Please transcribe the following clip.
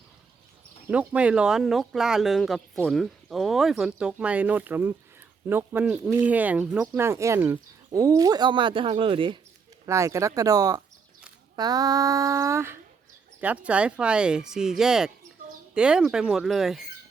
นกไม่ร้อนนกล่าเริงกับฝน โอ้ยฝนตกไม่นกมันมีแห้งนกนางแอ่นโอ้ยออกมาแต่ทางเลยดิ ลายกระดักกระดอ ป้า จับสายไฟสี่แยก เต็มไปหมดเลย